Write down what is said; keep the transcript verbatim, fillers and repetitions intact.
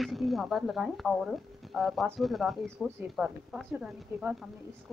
यहाँ पर लगाएं और पासवर्ड लगा के इसको सेव कर लें। पासवर्ड लगाने के बाद हमने इसको।